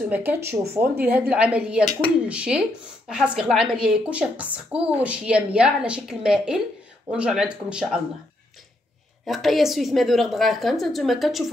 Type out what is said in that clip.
نتوما كتشوفوا ندير هاد العملية كلشي، حاسك العملية كلشي نقص كلشي ياميه على شكل مائل، ونرجع لعندكم ان شاء الله. هكا سويت ماذو رغ كانت نتوما كتشوفوا.